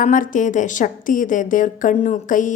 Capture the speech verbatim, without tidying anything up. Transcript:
ಸಾಮರ್ಥ್ಯ ಇದೆ, ಶಕ್ತಿ ಇದೆ, ದೇವ್ರ ಕಣ್ಣು ಕೈ.